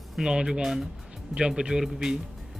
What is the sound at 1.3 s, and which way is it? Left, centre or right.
Speech, right.